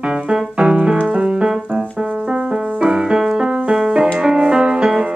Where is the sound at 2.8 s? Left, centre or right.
Centre.